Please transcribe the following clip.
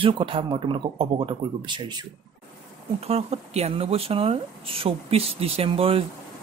কিছু কথা মই তোমালোকক অৱগত কৰিব বিচাৰিছোঁ। 1893 চনৰ 24 ডিচেম্বৰ।